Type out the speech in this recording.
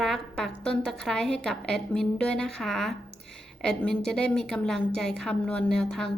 รักปักต้นตะไคร้ให้กับแอดมินด้วยนะคะ แอดมินจะได้มีกำลังใจคำนวณแนวทาง